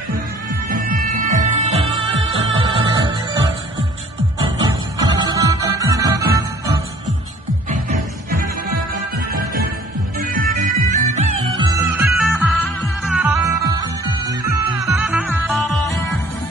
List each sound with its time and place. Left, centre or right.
0.7 s music: right
4.9 s music: centre
7.7 s music: right; by 16.0 s centre